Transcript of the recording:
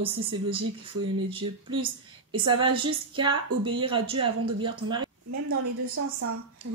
Aussi, c'est logique, il faut aimer Dieu plus. Et ça va jusqu'à obéir à Dieu avant d'obéir à ton mari. Même dans les deux sens, hein.